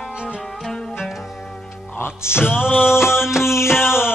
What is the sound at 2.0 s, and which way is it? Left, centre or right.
Music, left.